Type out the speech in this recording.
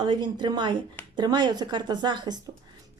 Але він тримає. Тримає, оце карта захисту.